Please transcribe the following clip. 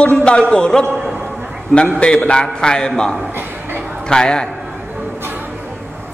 ដោយគោរពនឹងទេវតាថែមកថែហើយ។